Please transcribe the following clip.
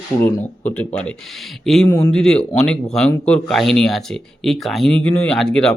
পুরনো হতে পারে। এই মন্দিরে অনেক ভয়ঙ্কর কাহিনী আছে। এই কাহিনীগুলোই আজকের।